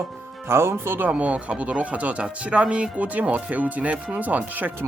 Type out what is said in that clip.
다음 소드 한번 가보도록 하죠. 자, 치라미 꼬지모 태우진의 풍선.